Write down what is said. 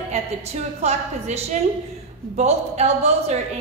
At the 2 o'clock position, both elbows are at